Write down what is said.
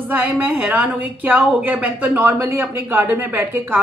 आए, मैं हैरान हो गई क्या हो गया। मैं तो नॉर्मली अपने गार्डन में बैठ के काम।